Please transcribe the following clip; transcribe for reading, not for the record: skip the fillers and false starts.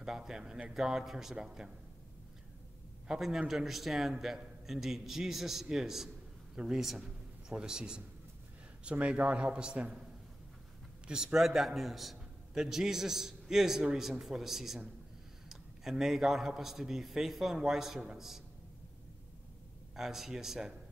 about them and that God cares about them. Helping them to understand that indeed Jesus is the reason for the season. So may God help us then to spread that news that Jesus is the reason for the season. And may God help us to be faithful and wise servants, as he has said.